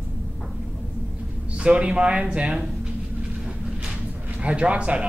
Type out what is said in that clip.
Sodium ions and hydroxide